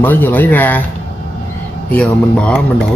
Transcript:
Mới vừa lấy ra, bây giờ mình đổ.